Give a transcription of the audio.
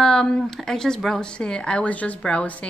I was just browsing.